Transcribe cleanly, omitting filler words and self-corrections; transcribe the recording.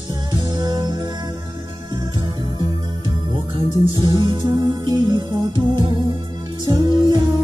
我看见水中的花朵，成了。